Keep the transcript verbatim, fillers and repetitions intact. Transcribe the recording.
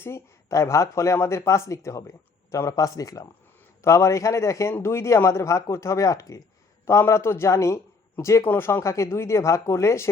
তাই ভাগ ফলে আমাদের পাঁচ লিখতে হবে, তো আমরা পাঁচ লিখলাম। তো আবার এখানে দেখেন দুই দিয়ে আমাদের ভাগ করতে হবে আটকে। তো আমরা তো জানি যে কোনো সংখ্যাকে দুই দিয়ে ভাগ করলে।